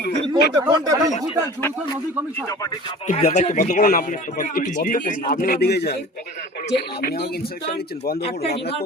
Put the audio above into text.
কোনটা কোনটা? ভুটান যৌথ নদী কমিশন। দাদা, একটু বন্ধ করুন, আপনি একটু বন্ধ করুন। আপনি ওদিকে যান। যে আপনি আমাকে ইনস্ট্রাকশন দিচ্ছেন, বন্ধ করুন। আপনার।